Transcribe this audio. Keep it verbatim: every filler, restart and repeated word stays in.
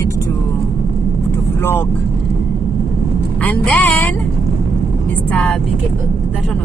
To to vlog. And then Mister B K, that one.